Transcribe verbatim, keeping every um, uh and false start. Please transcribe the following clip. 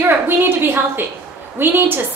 You're, we need to be healthy. We need to